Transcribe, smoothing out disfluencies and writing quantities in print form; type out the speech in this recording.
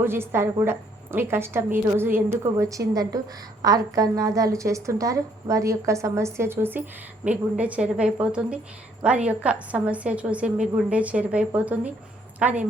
పూజిస్తారు కూడా. ఈ కష్టం ఈరోజు ఎందుకు వచ్చిందంటూ ఆర్కనాదాలు చేస్తుంటారు. వారి యొక్క సమస్య చూసి మీ గుండె చెరువైపోతుంది. వారి యొక్క సమస్య చూసి మీ గుండె చెరువైపోతుంది. కానీ.